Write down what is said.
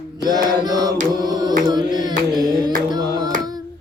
যেন ভুলিনে তোমার।